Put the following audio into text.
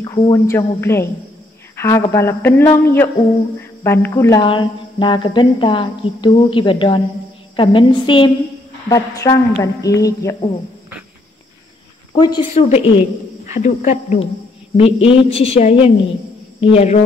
Khun jong ublei ha ka bala penlong ya u ban kular na ka benta ki tu ki badon ka mensim batrang ban e ya u. Ko chisu be e hadu kat nu mi e chisha yangi ngi.